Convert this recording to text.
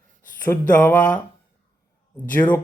શુદ્ધ હવા, ઝીરો.